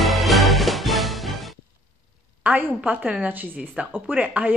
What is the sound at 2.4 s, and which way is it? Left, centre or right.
A woman's voice, right.